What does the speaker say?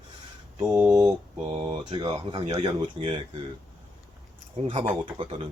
또 뭐 제가 항상 이야기하는 것 중에 그 홍삼하고 똑같다는.